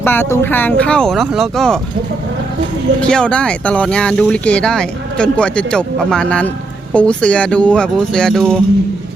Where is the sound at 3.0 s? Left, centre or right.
Centre.